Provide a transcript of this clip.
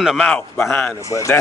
The mouth behind it, but